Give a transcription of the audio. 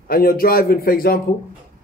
And you're driving, for example.